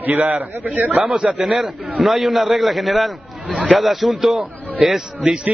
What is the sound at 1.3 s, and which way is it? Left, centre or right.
A man's voice, centre.